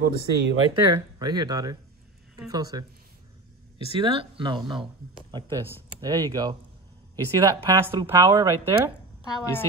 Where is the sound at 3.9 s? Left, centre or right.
Centre.